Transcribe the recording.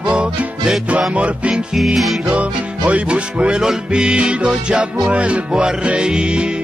De tu amor fingido, hoy busco el olvido, ya vuelvo a reír.